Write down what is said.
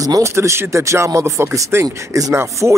Most of the shit that y'all motherfuckers think is not for